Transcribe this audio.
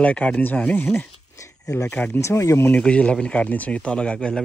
यसलाई काटिदिन्छौँ हामी होइन, यसलाई काटिदिन्छौँ। यो मुनिको यसलाई पनि काटिदिन्छौँ, यो तल गएको यसलाई।